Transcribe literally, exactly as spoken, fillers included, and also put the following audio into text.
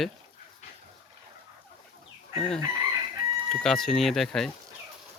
হ্যাঁ, একটু কাছে নিয়ে দেখাই।